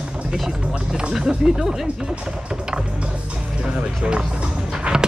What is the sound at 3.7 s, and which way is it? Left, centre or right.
Music, right.